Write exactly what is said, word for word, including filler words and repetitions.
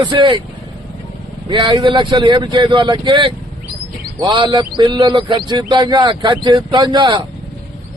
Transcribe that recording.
చేసి మీ ఐదు లక్షలు ఏమి చేయదు వాళ్ళకి. వాళ్ళ పిల్లలు ఖచ్చితంగా ఖచ్చితంగా.